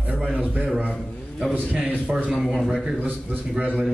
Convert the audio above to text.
Everybody knows Bedrock. That was Kane's first #1 record. Let's congratulate him.